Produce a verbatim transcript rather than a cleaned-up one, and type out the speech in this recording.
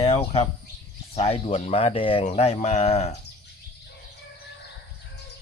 แล้วครับ สายด่วนม้าแดงได้มา